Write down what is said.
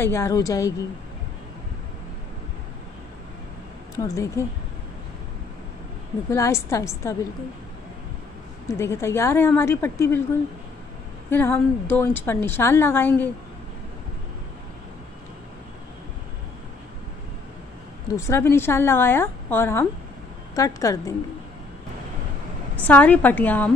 तैयार हो जाएगी। और देखें बिल्कुल आहिस्ता आहिस्ता, बिल्कुल ये देखें तैयार है हमारी पट्टी बिल्कुल। फिर हम 2 इंच पर निशान लगाएंगे, दूसरा भी निशान लगाया और हम कट कर देंगे। सारी पट्टियां हम।